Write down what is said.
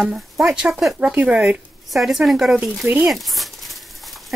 White chocolate Rocky Road. So I just went and got all the ingredients.